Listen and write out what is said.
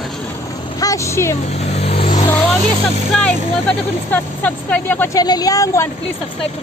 Hashim. So waambie subscribe, wapate kunisubscribe kwa channel yangu and please subscribe to